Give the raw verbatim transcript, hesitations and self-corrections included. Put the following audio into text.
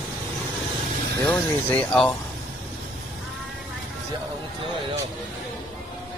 Thiếu gì rượu. Rượu không thiếu gì đâu.